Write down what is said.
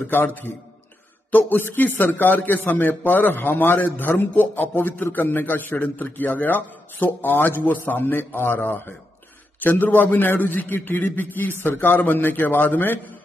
सरकार थी तो उसकी सरकार के समय पर हमारे धर्म को अपवित्र करने का षड्यंत्र किया गया, सो आज वो सामने आ रहा है। चंद्रबाबू नायडू जी की टीडीपी की सरकार बनने के बाद में।